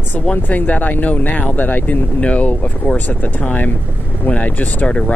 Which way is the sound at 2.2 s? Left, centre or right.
Left.